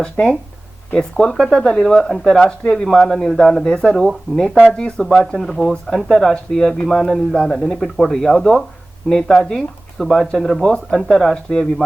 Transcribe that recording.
ಪ್ರಶ್ನೆ ಎಸ್, ಕೋಲ್ಕತ್ತಾದಲ್ಲಿರುವ ಅಂತಾರಾಷ್ಟ್ರೀಯ ವಿಮಾನ ನಿಲ್ದಾಣದ ಹೆಸರು ನೇತಾಜಿ ಸುಭಾಷ್ ಚಂದ್ರ ಬೋಸ್ ಅಂತಾರಾಷ್ಟ್ರೀಯ ವಿಮಾನ ನಿಲ್ದಾಣ. ನೆನಪಿಟ್ಕೊಡ್ರಿ, ಯಾವುದು? ನೇತಾಜಿ ಸುಭಾಷ್ ಚಂದ್ರ ಬೋಸ್ ಅಂತಾರಾಷ್ಟ್ರೀಯ ವಿಮಾನ.